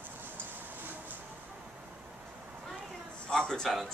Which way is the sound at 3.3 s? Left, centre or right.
Centre.